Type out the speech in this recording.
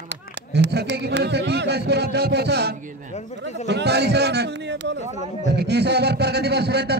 इस छक्के की मदद से टीम का स्कोर अब जा पहुंचा 39 रन। जबकि तीसरा ओवर प्रगति पर सुरेंद्र।